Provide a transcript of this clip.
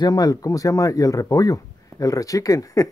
¿Cómo se llama? Y el repollo, el rechicken.